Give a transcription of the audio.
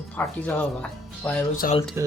ફાટી જવા ભાઈ, વાયરો ચાલુ થયો.